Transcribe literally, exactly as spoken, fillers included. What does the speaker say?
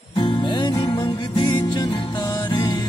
मैं नी मंगदी चन तारे।